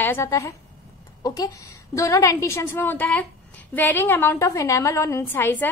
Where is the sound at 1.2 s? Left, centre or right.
Left.